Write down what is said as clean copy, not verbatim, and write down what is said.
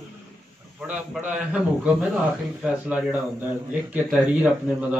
بڑا بڑا اہم حکم ہے نا، آخری فیصلہ جیہڑا ہوندا ہے، لکھ کے تحریر اپنے مزار۔